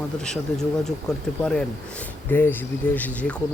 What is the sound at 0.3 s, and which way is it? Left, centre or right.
Speech, centre.